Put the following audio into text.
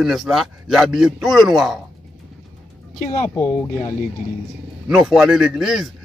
Jenès la, y abiye tou de nwa. Ki rapò ou gen a legliz? Non, fò ale legliz.